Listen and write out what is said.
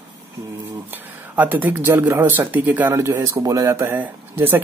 अत्यधिक जल ग्रहण शक्ति के कारण जो है इसको बोला जाता है। जैसा।